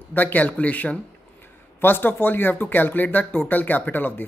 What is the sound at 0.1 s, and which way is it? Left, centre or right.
Speech, left.